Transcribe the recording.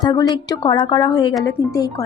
কথাগুলো একটু কড়া কড়া হয়ে গেল, কিন্তু এই।